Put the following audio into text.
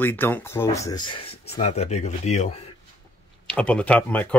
Don't close this. It's not that big of a deal. Up on the top of my car.